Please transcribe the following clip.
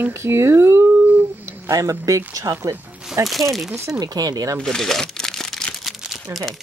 Thank you. I am a big chocolate candy. Just send me candy and I'm good to go. Okay.